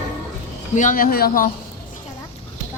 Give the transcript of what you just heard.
미안해, 흘려서.